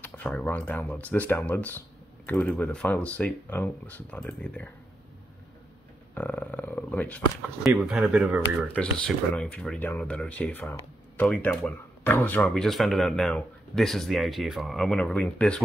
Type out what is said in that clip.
Sorry, wrong downloads. This downloads. Go to where the file is saved. Oh, this is not it either. Let me just find it quickly. We've had a bit of a rework. This is super annoying if you've already downloaded that OTA file. Delete that one. That was wrong. We just found it out now. This is the OTA file. I'm going to link this.